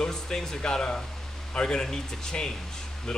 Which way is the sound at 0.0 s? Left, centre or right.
Centre.